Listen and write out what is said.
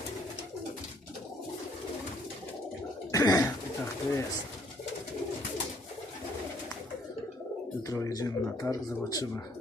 I tak to jest. Jutro jedziemy na targ, zobaczymy.